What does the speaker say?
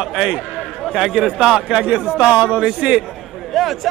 Hey, can I get a star? Can I get some stars on this shit? Yeah.